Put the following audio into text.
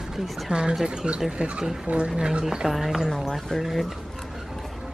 These Toms are cute. They're $54.95 in the leopard.